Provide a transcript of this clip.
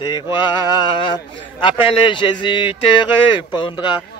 Des rois. Appelle Jésus, te répondra.